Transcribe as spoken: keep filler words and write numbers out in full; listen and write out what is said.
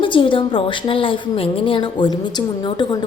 ജീവിതവും പ്രൊഫഷണൽ ലൈഫും എങ്ങനെയാണ് ഒരുമിച്ച് മുന്നോട്ട് കൊണ്ടു.